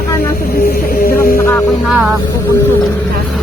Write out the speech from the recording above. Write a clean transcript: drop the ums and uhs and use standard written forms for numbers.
Nasa 16 gram na ako na kukonsume.